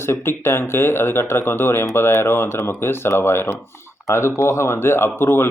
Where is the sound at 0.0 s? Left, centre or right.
Left.